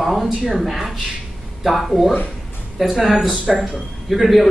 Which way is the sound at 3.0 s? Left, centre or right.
Centre.